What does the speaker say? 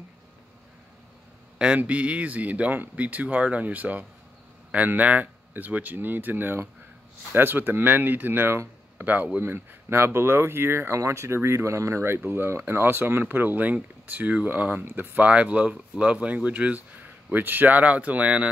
And be easy. Don't be too hard on yourself. And that is what you need to know. That's what the men need to know about women. Now below here, I want you to read what I'm going to write below. And also I'm going to put a link to the 5 love languages, which shout out to Lana.